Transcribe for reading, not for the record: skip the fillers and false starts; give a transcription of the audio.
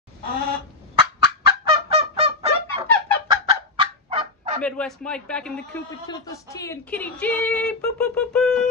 Midwest Mike back in the coop with Toothless T and Kitty G. Boo, boo, boo, boo.